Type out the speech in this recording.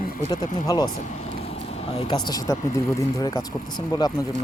ওইটাতে আপনি ভালো আছেন। এই কাজটার সাথে আপনি দীর্ঘদিন ধরে কাজ করতেছেন বলে আপনার জন্য।